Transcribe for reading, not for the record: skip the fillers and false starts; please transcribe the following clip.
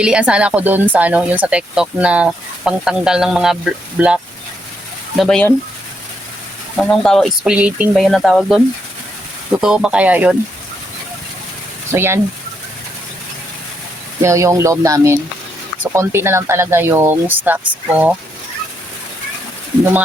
Pilian sana ako doon sa ano, yung sa TikTok na pangtanggal ng mga black. Ano ba yun? Anong tawag? Exfoliating ba yun ang tawag doon? Totoo ba kaya yun? So, yan. Yung loob namin. So, konti na lang talaga yung stocks ko. Yung mga